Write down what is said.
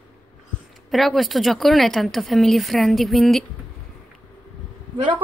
Però questo gioco non è tanto family friendly, quindi. Vero.